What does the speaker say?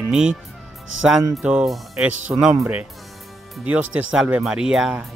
En mí, santo es su nombre. Dios te salve María.